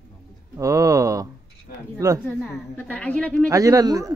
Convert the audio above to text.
Oh. ल। आजिला।